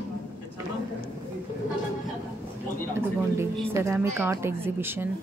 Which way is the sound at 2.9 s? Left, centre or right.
Centre.